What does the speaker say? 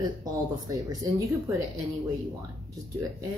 All the flavors, and you can put it any way you want. Just do it.